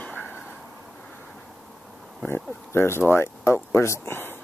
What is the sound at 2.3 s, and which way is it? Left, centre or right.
Speech, left.